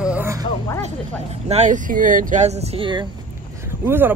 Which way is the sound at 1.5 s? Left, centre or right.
Right.